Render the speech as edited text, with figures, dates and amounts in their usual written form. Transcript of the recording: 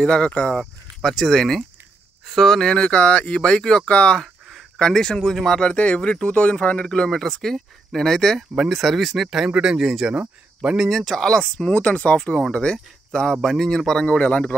దాకా పర్చేజ్ అయినాయి. సో నేను ఇక ఈ బైక్ యొక్క కండిషన్ గురించి మాట్లాడితే ఎవ్రీ 2500 కిలోమీటర్స్కి నేనైతే బండి సర్వీస్ని time to time చేయించాను. బండి ఇంజిన్ చాలా స్మూత్ అండ్ సాఫ్ట్గా ఉంటుంది. బండి ఇంజిన్ పరంగా కూడా ఎలాంటి